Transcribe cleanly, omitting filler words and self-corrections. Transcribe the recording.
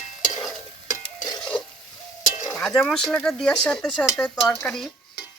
ভাজা মশলাটা দেওয়ার সাথে সাথে তরকারি।